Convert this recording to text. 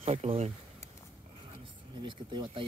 Sácalo de ahí. Me ves que estoy batallando.